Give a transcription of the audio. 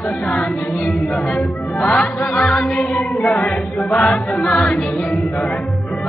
शान हिंद है, सुवास आन हिंद है, सुवास मान हिंद है।